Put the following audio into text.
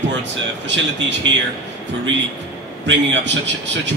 Facilities here for really bringing up such.